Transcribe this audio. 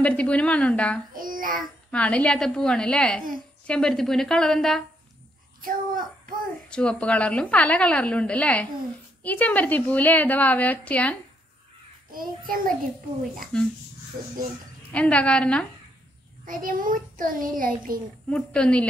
ചെമ്പരത്തിപ്പൂവിന് മണമുണ്ടാ? ഇല്ല. മണമില്ലാത്ത പൂവാണ് അല്ലേ? ചെമ്പരത്തിപ്പൂവിന്റെ കളർ എന്താ? ചുവപ്പ്. ചുവപ്പ് കളറിലും പല കളറിലും ഉണ്ട് അല്ലേ? ഈ ചെമ്പരത്തിപ്പൂവില് ഏതാ വാവ ഒറ്റയാൻ? ചെമ്പരത്തിപ്പൂവില്ല. എന്താ കാരണം? മുട്ടൊന്നില്ല. മുട്ടൊന്നില്ല.